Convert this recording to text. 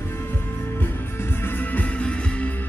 (no speech)